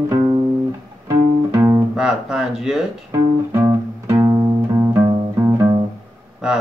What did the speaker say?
بعد 5 1. بعد.